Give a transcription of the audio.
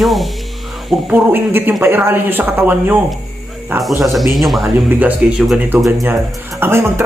Huwag puro inggit yung pairalin nyo sa katawan nyo. Tapos sasabihin nyo, mahal yung bigas, kesyo ganito, ganyan. Abay,